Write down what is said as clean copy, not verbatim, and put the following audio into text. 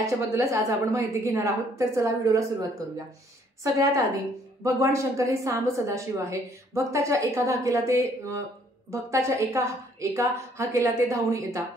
याच्याबद्दलच आज आपण माहिती घेणार आहोत. तर चला व्हिडिओला सुरुवात करूया. सगळ्यात आधी भगवान शंकर हे सांब सदाशिव आहे. भक्ताच्या एका हाकेला ते धावून येतात.